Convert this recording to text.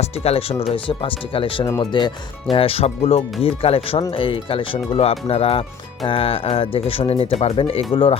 পাঁচটি কালেকশন রয়েছে। পাঁচটি কালেকশনের মধ্যে সবগুলো গির কালেকশন। এই কালেকশনগুলো আপনারা দেখে শুনে নিতে পারবেন। এগুলোর